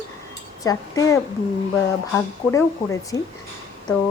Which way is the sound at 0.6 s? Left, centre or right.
Centre.